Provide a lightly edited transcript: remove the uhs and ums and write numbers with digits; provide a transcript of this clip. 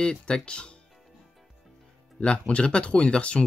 Et tac. Là, on dirait pas trop une version